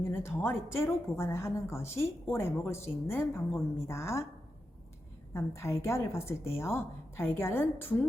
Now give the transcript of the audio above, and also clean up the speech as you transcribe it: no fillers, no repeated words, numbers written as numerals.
덩어리째로 보관을 하는 것이 오래 먹을 수 있는 방법입니다. 다음 달걀을 봤을 때요. 달걀은